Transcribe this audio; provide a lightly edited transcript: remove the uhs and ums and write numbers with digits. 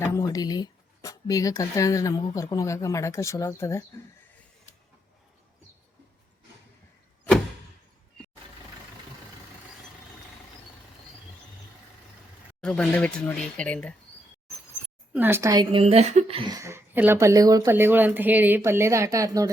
ಆರಾಮ್ ಹೊಡಿಲಿ. ಬೇಗ ಕಲ್ತಾಳಂದ್ರೆ ನಮಗೂ ಕರ್ಕೊಂಡು ಹೋಗಾಕ ಮಾಡಕ್ಕೆ ಚಲೋ ಆಗ್ತದೆ. ಬಂದ ಬಿಟ್ರು ನೋಡಿ ಈ ಕಡೆಯಿಂದ. ನಾಷ್ಟ ಆಯ್ತು ನಿಮ್ದು? ಎಲ್ಲ ಪಲ್ಯಗಳು ಪಲ್ಯಗಳು ಅಂತ ಹೇಳಿ ಪಲ್ಯದ ಆಟ ಆಯ್ತು ನೋಡ್ರಿ.